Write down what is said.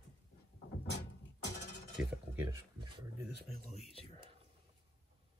See if I can get a screwdriver to do this a little easier.